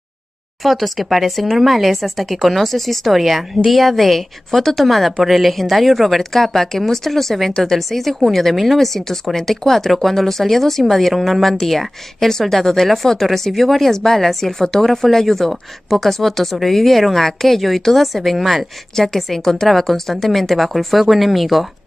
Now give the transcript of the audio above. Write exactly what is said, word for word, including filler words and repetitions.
Fotos que parecen normales hasta que conoce su historia. Día D. Foto tomada por el legendario Robert Capa que muestra los eventos del seis de junio de mil novecientos cuarenta y cuatro cuando los aliados invadieron Normandía. El soldado de la foto recibió varias balas y el fotógrafo le ayudó. Pocas fotos sobrevivieron a aquello y todas se ven mal, ya que se encontraba constantemente bajo el fuego enemigo.